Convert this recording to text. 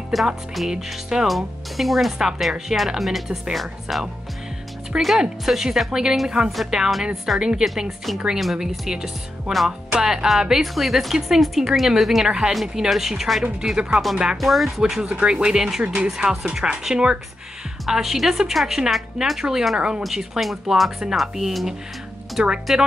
The dots page. So I think we're gonna stop there. She had a minute to spare, so that's pretty good. So she's definitely getting the concept down and it's starting to get things tinkering and moving. You see it just went off. But basically this gets things tinkering and moving in her head. And if you notice, she tried to do the problem backwards, which was a great way to introduce how subtraction works. She does subtraction naturally on her own when she's playing with blocks and not being directed on.